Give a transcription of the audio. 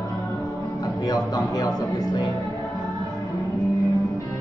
Up heels, down heels, obviously.